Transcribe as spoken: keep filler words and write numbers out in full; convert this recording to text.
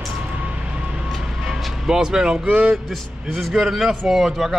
Boss man, I'm good. This is this good enough, or do I got